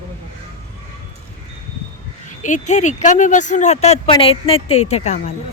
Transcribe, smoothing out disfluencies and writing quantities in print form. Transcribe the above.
इथे रिकामे बसून राहतात, पण येत नाहीत ते इथे कामाला.